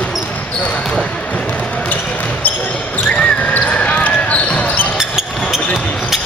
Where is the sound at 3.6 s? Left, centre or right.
Left.